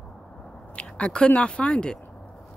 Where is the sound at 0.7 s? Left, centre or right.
Left.